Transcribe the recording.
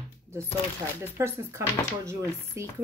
The soul tribe. This person's coming towards you in secret.